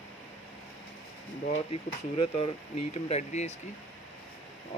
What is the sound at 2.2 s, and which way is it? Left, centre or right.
Speech, left.